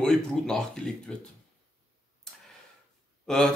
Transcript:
Neue Brut nachgelegt wird.